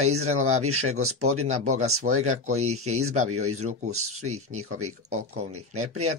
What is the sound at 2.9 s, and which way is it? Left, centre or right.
Speech, right.